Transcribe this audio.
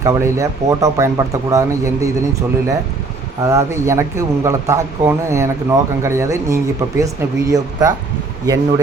கவலையில் ஃபோட்டோ பயன்படுத்தக்கூடாதுன்னு எந்த இதுலேயும் சொல்லலை. அதாவது எனக்கு உங்களை தாக்கணும்னு எனக்கு நோக்கம் கிடையாது. நீங்கள் இப்போ பேசின வீடியோவுக்கு தான் என்னுடைய.